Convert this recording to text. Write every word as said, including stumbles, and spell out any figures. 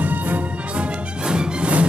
(no speech)